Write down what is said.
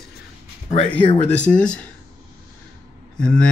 Right here where this is. And